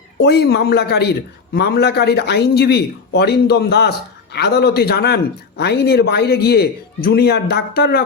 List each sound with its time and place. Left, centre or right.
0.2 s a man's voice: left